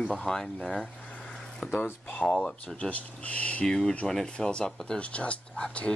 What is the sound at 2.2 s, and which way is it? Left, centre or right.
Speech, left.